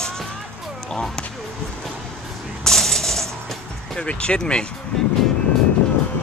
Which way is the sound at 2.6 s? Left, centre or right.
Centre.